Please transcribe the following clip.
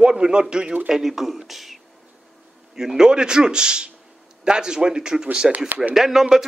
Will not do you any good. You know the truth. That is when the truth will set you free. And then number